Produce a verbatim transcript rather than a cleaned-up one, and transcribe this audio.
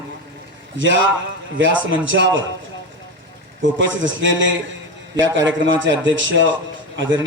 या व्यासमंचावर उपस्थित असलेले या कार्यक्रमाचे अध्यक्ष आदरणीय.